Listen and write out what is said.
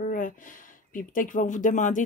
Puis peut-être qu'ils vont vous demander.